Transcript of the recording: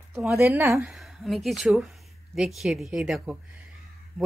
তোমাদের না আমি কিছু দেখিয়ে দিই। এই দেখো।